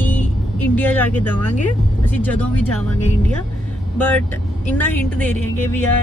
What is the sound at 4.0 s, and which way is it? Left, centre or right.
Speech, centre.